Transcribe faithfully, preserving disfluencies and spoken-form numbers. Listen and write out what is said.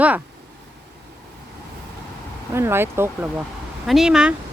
อ มันลอยตกแล้วบ่มานี่มา